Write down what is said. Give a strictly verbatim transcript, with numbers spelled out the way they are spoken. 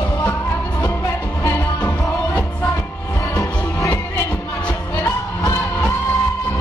I have this regret and I hold it tight and I keep it in my chest, but oh my.